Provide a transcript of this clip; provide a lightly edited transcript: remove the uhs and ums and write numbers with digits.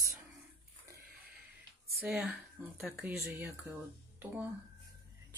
Це такий же, як і ото.